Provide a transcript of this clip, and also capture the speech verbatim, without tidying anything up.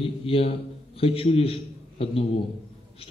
Я хочу лишь одного.